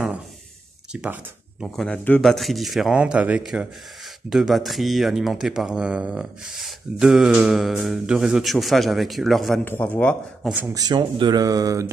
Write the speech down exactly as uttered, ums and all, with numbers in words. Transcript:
Voilà, qui partent. Donc on a deux batteries différentes avec deux batteries alimentées par euh, deux, deux réseaux de chauffage avec leur vanne trois voies en fonction de le,